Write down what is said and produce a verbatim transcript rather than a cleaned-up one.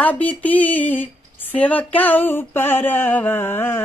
बीती सेवका उपरवा।